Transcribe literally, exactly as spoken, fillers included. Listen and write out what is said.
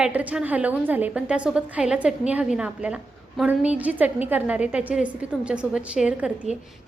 Batter छान हलवून झाले, पण त्यासोबत खायला चटणी हवी ना आपल्याला, म्हणून मी जी चटणी करणार आहे त्याची रेसिपी तुमच्यासोबत शेअर करते.